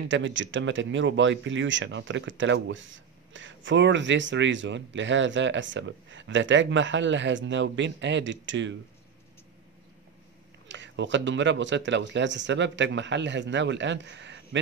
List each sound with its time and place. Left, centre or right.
0.1 s speech: right
10.7 s speech: right